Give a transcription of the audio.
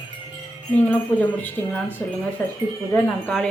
நீங்களும் பூஜை முடிச்சிட்டிங்களான்னு சொல்லுங்கள். சஷ்டி பூஜை நான் காலையில்.